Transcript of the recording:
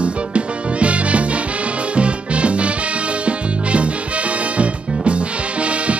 (no speech)